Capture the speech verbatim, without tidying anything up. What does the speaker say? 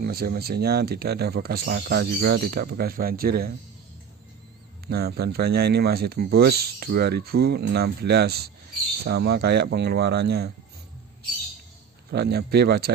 Mesin-mesinnya tidak ada bekas laka juga, tidak bekas banjir ya. Nah, ban-bannya ini masih tembus dua ribu enam belas, sama kayak pengeluarannya. Platnya B, pajak.